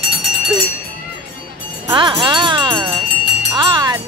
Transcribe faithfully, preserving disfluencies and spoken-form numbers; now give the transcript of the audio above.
Uh-uh. Ah,